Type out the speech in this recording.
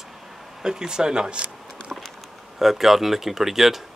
Looking so nice. Herb garden looking pretty good.